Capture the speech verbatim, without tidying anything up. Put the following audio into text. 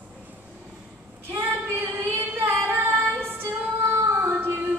Can't believe that I still want you.